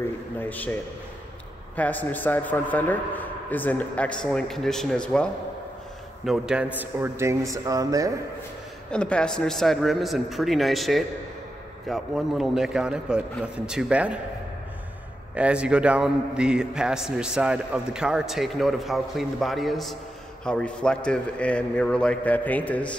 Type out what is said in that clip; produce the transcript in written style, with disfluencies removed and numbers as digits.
Nice shape. Passenger side front fender is in excellent condition as well. No dents or dings on there. And the passenger side rim is in pretty nice shape. Got one little nick on it, but nothing too bad. As you go down the passenger side of the car, take note of how clean the body is, how reflective and mirror-like that paint is.